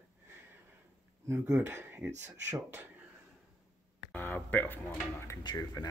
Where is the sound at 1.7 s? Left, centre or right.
Right.